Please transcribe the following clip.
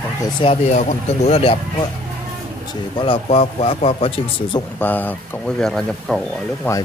Tổng thể xe thì còn tương đối là đẹp, chỉ có là qua quá trình sử dụng và cộng với việc là nhập khẩu ở nước ngoài.